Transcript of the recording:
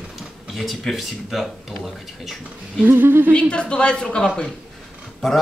Я теперь всегда плакать хочу. Виктор сдувает с рукава пыль. Пора.